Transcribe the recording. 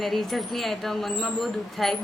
Result નહીં આવે તો મનમાં બહુ દુઃખ થાય.